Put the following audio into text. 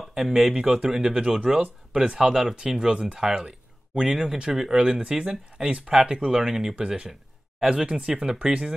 And maybe go through individual drills, but is held out of team drills entirely. We need him to contribute early in the season, and he's practically learning a new position. As we can see from the preseason